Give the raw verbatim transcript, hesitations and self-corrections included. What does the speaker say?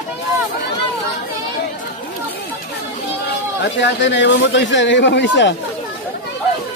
Ate, ate, naiwan mo to isa, naiwan mo isa.